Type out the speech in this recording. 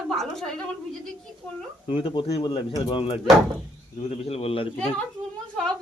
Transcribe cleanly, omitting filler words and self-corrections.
ভালো শাড়িটা আমার ভিজে দিয়ে কি করলো? তুমি তো প্রথমেই বললে বিশাল গরম লাগছে, তুমি তো বিশাল বললা যে প্রথম। আমার চুলমুল সব।